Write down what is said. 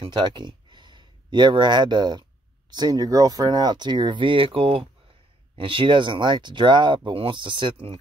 Kentucky. You ever had to send your girlfriend out to your vehicle and she doesn't like to drive but wants to sit in the